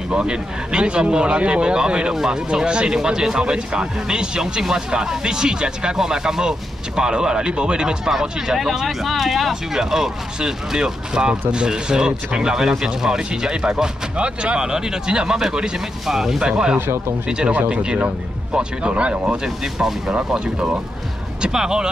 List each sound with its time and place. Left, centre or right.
0.1 s speech: right; by 9.5 s centre
9.5 s speech: centre
16.3 s speech: right
16.7 s speech: right
17.6 s speech: right
19.4 s speech: centre
20.2 s speech: right
21.4 s speech: centre